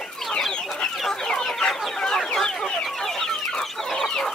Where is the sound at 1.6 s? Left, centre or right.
Left.